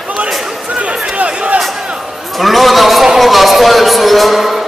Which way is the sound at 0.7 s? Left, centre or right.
Right.